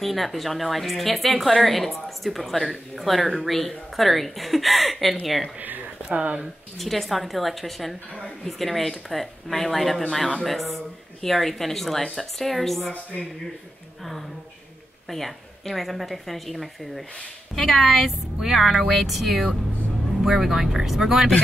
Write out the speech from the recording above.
Clean up, because y'all know I just can't stand clutter, and it's super cluttery in here. TJ's talking to the electrician. He's getting ready to put my light up in my office. He already finished the lights upstairs. But yeah, anyways, I'm about to finish eating my food. Hey guys, we are on our way to, where are we going first? We're going to pick